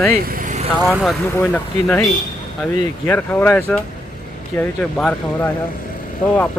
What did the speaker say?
નહીં, ખાવાનું આજનું કોઈ નક્કી નહીં. હવે ઘેર ખવડાય છે કે હવે છે બહાર ખવડાય છે તો આપણે.